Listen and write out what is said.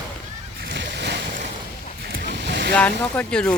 ร้านเขาก็จะหรู